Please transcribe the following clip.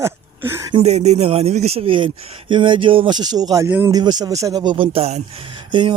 Hindi, hindi naman. Ibig sabihin, yung medyo masusukal, yung hindi basta-basta napupuntahan, yun yung